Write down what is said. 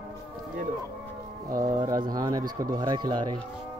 और अजहान अब इसको दोबारा खिला रहे हैं।